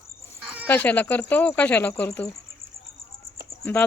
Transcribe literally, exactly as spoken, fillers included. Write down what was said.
कशाला करतो, कशाला करतो. दादा.